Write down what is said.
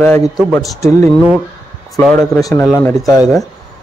ಆಗಿತ್ತು, but still ಇನ್ನೂ flower decoration ಎಲ್ಲ ನಡೀತಾ ಇದೆ.